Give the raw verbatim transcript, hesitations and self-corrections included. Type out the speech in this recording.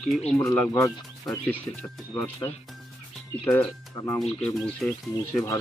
की उम्र लगभग पैंतीस से छत्तीस वर्ष है। पिता का नाम उनके मूसे मूसे भारत।